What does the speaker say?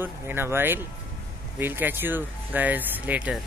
In a while. We'll catch you guys later.